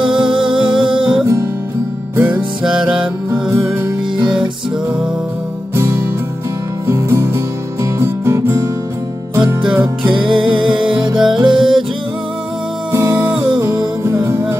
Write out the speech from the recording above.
그 사람을 위해서 어떻게 달래주나.